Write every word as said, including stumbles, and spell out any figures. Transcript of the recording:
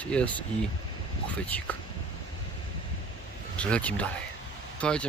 Jest i uchwycik. Także lecimy dalej. Słuchajcie,